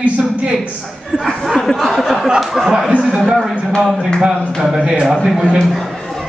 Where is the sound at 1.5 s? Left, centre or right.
Centre.